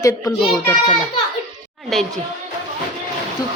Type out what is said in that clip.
ते पण बघू. तर चला, भांड्यांची. तू.